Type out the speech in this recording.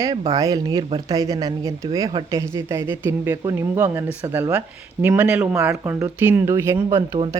ಬಾಯಲ್ಲಿ ನೀರು ಬರ್ತಾಯಿದೆ ನನಗಂತೂ, ಹೊಟ್ಟೆ ಹಸಿತಾ ಇದೆ, ತಿನ್ನಬೇಕು. ನಿಮಗೂ ಹಂಗೆ ಅನ್ನಿಸ್ತದಲ್ವ? ನಿಮ್ಮನೇಲೂ ಮಾಡಿಕೊಂಡು ತಿಂದು ಹೆಂಗೆ ಬಂತು ಅಂತ.